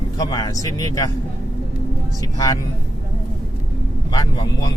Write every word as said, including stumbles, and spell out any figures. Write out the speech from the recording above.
เข้ามาเส้นนี้ก็ สิพัน บ้านวังม่วง.